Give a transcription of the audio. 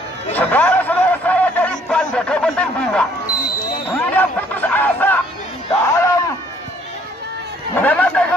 Saudara-saudara saya dari Banda Kabupaten Bima tidak putus asa dalam menyelamatkan.